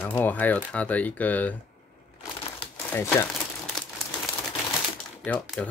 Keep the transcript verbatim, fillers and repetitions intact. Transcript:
然后还有它的一个，看一下，有有。